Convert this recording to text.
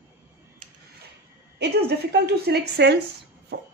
It is difficult to select cells.